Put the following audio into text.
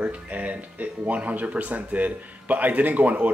And it 100% did. But I didn't go on